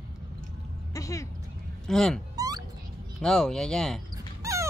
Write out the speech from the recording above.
No, yeah.